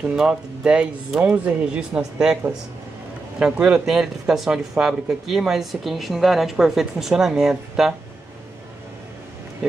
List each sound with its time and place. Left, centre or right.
0.1 s speech: centre
3.3 s speech: centre